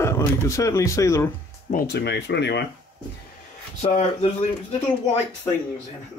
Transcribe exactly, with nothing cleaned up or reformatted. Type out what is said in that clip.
Well, you can certainly see the multimeter anyway. So there's these little white things in.